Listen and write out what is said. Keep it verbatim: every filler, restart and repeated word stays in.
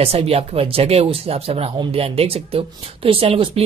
जैसा भी आपके पास जगह है उस हिसाब से अपना होम डिजाइन देख सकते हो। तो इस चैनल को प्लीज।